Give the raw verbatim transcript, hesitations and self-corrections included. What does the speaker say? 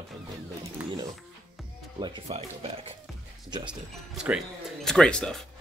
And then, you know, electrify, go back, adjust it. It's great. It's great stuff.